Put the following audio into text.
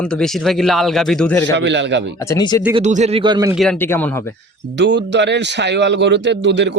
তো বেশিরভাগই লাল গাভী, দুধের গাভী। সবই লাল গাভী। আচ্ছা, নিচের দিকে দুধের রিকোয়ারমেন্ট গ্যারান্টি কেমন হবে? দুধ ধরেন সাইওয়াল গরুতে দুধের।